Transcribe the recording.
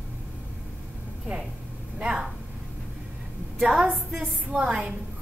Okay, now, does this line